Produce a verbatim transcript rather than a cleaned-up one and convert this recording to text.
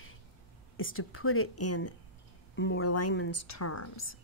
is to put it in more layman's terms.